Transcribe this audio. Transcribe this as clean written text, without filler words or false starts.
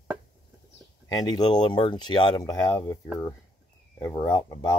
Handy little emergency item to have if you're ever out and about.